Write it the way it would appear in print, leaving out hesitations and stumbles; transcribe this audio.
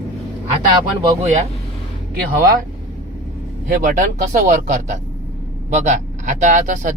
आता आपण बघूया की हवा हे बटन कसं वर्क करतात. बघा, आता.